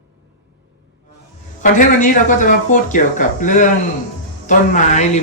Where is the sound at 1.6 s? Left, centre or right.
Left.